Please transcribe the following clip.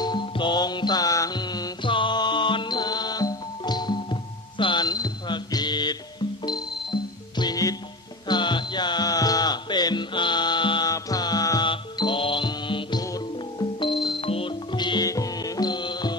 ทรงสั่งสอน สรรพกิจ วิทยาเป็นอาภาของพุทธ พุทธิ